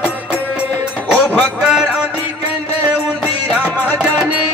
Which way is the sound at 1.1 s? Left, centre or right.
Centre.